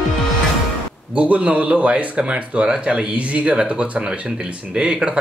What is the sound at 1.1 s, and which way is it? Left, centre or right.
A man's voice, right.